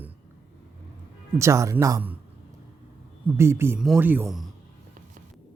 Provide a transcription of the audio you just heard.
যার নাম বিবি মরিয়ম।